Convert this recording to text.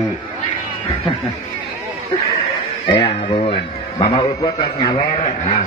Ya, buhun. Mama Uput tos nyawer. Nah.